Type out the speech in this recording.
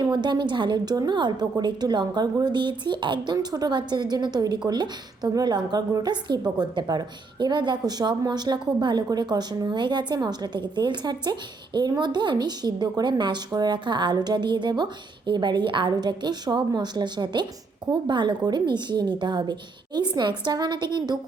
এর মধ্যে আমি ঝালের জন্য অল্প করে একটু লঙ্কার গুঁড়ো দিয়েছি। একদম ছোট বাচ্চাদের জন্য তৈরি করলে তোমরা লঙ্কার গুঁড়োটা স্কিপও করতে পারো। এবার দেখো সব মশলা খুব ভালো করে কষানো হয়ে গেছে, মশলা থেকে তেল ছাড়ছে। এর মধ্যে আমি সিদ্ধ করে ম্যাশ করে রাখা আলুটা দিয়ে দেব। এবার এই আলুটাকে সব মশলার সাথে খুব ভালো করে মিশিয়ে নিতে হবে। এই স্ন্যাক্সটা বানাতে কিন্তু